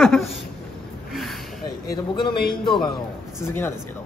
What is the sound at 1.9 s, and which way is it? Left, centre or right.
Speech, centre.